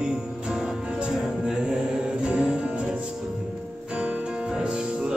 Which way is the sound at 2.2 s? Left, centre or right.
Centre.